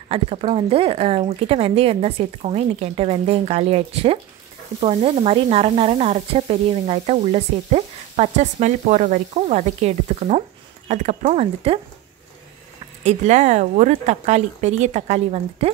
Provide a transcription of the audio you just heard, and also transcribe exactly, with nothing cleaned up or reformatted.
அதுக்கப்புறம் வந்து உங்ககிட்ட வெந்தயம் இருந்தால் சேர்த்துக்கோங்க. இன்றைக்கி என்கிட்ட வெந்தயம் காலி ஆயிடுச்சு. இப்போ வந்து இந்த மாதிரி நர நரன்னு அரைச்ச பெரிய வெங்காயத்தை உள்ளே சேர்த்து பச்சை ஸ்மெல் போகிற வரைக்கும் வதக்கி எடுத்துக்கணும். அதுக்கப்புறம் வந்துட்டு இதில் ஒரு தக்காளி, பெரிய தக்காளி வந்துட்டு.